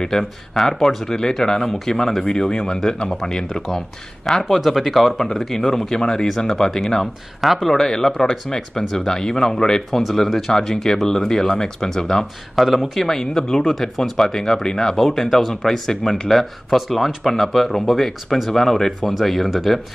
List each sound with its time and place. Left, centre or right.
0.1 s speech: centre
2.2 s speech: centre
12.5 s speech: centre
12.9 s speech: centre